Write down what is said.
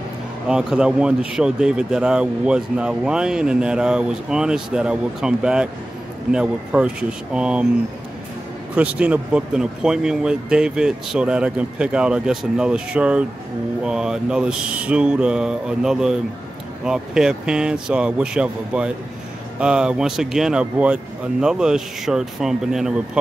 Because I wanted to show David that I was not lying and that I was honest, that I would come back and I would purchase. Christina booked an appointment with David so that I can pick out, I guess, another shirt, another suit, another pair of pants, whichever. But once again, I bought another shirt from Banana Republic.